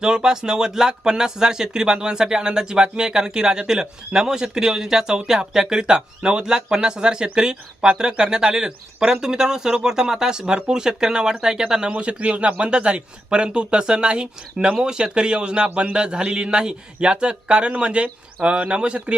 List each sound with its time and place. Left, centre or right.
0.0 s speech: centre